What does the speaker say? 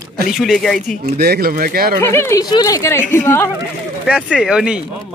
अलीशू लेके आई थी। देख लो, मैं कह रहा हूँ। अलीशू लेकर आई थी, वाह। पैसे और नहीं।